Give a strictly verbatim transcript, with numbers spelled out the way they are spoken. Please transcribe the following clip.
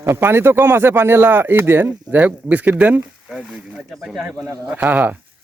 পানি তো কম আছে, পানি এলা ই দেন, যাই হোক বিস্কিট দেন। হ্যাঁ হ্যাঁ।